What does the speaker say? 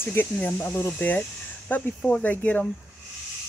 They're getting them a little bit, but before they get them,